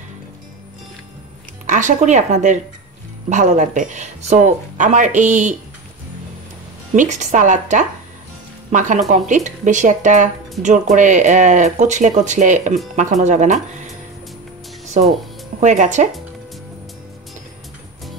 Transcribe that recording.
আশা করি আপনাদের ভালো লাগবে। সো আমার এই মিক্সড সালাদটা মাখানো কমপ্লিট। বেশি একটা জোর করে কচলে কচলে মাখানো যাবে না। সো হয়ে গেছে।